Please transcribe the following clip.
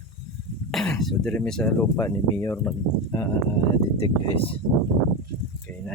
So diri mi sa lupa ni Mayor mag detect, guys. Kay na.